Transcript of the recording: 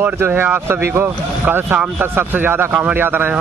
और जो है आप सभी को कल शाम तक सबसे ज़्यादा कांवड़ यात्रा यहाँ।